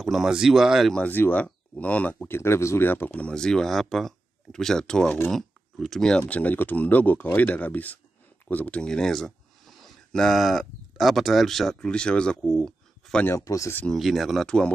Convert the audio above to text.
Kuna maziwa haya ni maziwa, unaona ukiangalia vizuri hapa kuna maziwa hapa, tumeshatoa humu, tulitumia mchanganyiko tu mdogo kawaida kabisa kuweza kutengeneza. Na hapa tayari tulishaweza kufanya process nyingine. Kuna hatua.